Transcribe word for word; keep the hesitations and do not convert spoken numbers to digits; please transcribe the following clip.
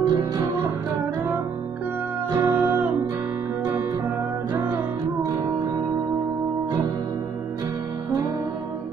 Ku harapkan kepadamu. Ku.